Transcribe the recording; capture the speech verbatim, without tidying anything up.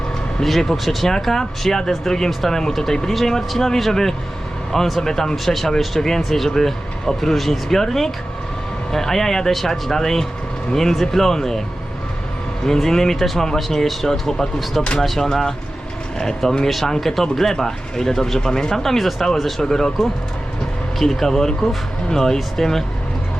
Bliżej poprzeczniaka. Przyjadę z drugim stanem mu tutaj bliżej Marcinowi, żeby on sobie tam przesiał jeszcze więcej, żeby opróżnić zbiornik. E, A ja jadę siać dalej międzyplony. Między innymi też mam właśnie jeszcze od chłopaków stop nasiona e, tą mieszankę Top Gleba, o ile dobrze pamiętam. To mi zostało z zeszłego roku. Kilka worków. No i z tym.